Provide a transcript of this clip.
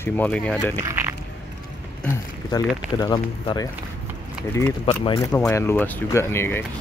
Mall ini ada nih. Kita lihat ke dalam ntar ya. Jadi tempat mainnya lumayan luas juga nih guys.